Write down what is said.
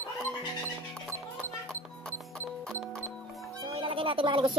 So ilalagay natin mga negosyo.